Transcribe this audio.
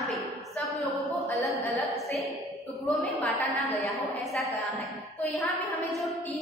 पे सब लोगों को अलग अलग से टुकड़ों में बांटा ना गया हो, ऐसा कहा है। तो यहाँ पे हमें जो टी